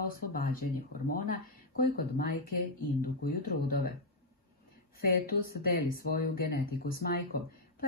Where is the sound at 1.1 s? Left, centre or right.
Left.